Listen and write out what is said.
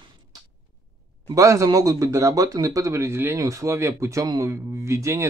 Базы могут быть доработаны под определение условия путем введения.